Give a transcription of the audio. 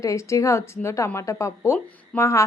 టేస్టీగా వచ్చిందో టమాటా పప్పు. మా.